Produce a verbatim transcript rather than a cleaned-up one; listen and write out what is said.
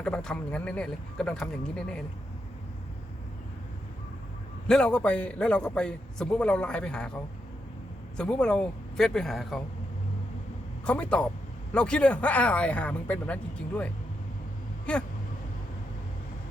กำลังทำอย่างนั้นแน่ๆเลยกำลังทำอย่างนี้แน่ๆเลย แล้วเราก็ไปแล้วเราก็ไปสมมุติว่าเราไลน์ไปหาเขา สมมุติว่าเราเฟซไปหาเขา เขาไม่ตอบ เราคิดเลยว่าอ้าวไอ้ห่ามึงเป็นแบบนั้นจริง ๆ ด้วย เฮ้ย